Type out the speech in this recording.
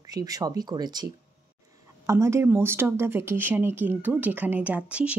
Trip সবই করেছি। আমাদের most of the ভেকেশনে কিন্তু যেখানে যাচ্ছি।